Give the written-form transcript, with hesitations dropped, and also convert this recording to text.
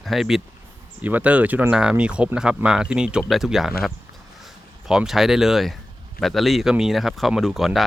ไฮบริด อินเวอร์เตอร์ชุดนามีครบนะครับ มาที่นี่จบได้ทุกอย่างนะครับ พร้อมใช้ได้เลย แบตเตอรี่ก็มีนะครับ เข้ามาดูก่อนได้